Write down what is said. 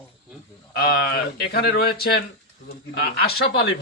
এখানে রয়েছেন আশরাফ আলী।